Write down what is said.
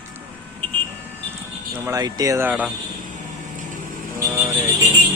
നമ്മൾ IT ഏതാടാ? IT.